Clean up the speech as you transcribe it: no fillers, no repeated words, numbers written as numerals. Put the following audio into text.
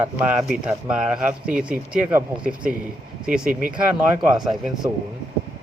ถัดมาบิตถัดมานะครับ 40 เทียบกับ 64 40 มีค่าน้อยกว่าใส่เป็น 0